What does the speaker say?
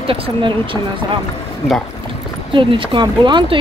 Tak sam naručena za trudničku ambulantu.